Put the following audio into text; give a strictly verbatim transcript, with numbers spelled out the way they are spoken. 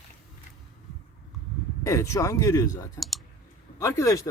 Evet, şu an görüyor zaten. Arkadaşlar.